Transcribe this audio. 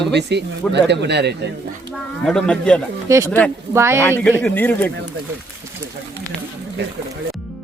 ಬಿಸಿ ಮತ್ತೆ ಪುನಃ ರಿಟರ್ನ್. ನಡು ಮಧ್ಯಾಹ್ನ. ಎಷ್ಟು ಅಂದ್ರೆ ಬಾಯಾರಿಕೆ. ಪ್ರಾಣಿಗಳಿಗೂ ನೀರು ಬೇಕು.